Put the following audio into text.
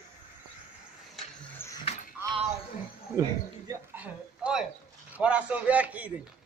Olha, coração veio aqui, daí.